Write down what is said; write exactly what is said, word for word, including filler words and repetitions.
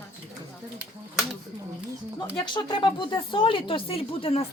Ну, якщо треба буде солі, то сіль буде на.